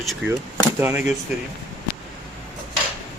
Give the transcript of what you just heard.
Çıkıyor. Bir tane göstereyim.